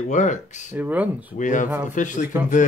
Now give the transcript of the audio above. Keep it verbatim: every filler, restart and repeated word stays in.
It works. It runs. We, we have, have officially converted.